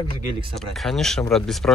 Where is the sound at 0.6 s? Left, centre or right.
Centre.